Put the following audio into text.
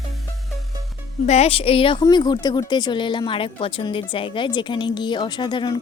ব্যাস, এইরকমই ঘুরতে ঘুরতে চলে এলাম আর এক পছন্দের জায়গায়, যেখানে গিয়ে অসাধারণ।